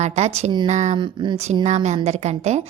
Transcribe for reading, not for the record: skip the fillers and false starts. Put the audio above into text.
చిన్న చిన్న ఆమె అందరికంటే.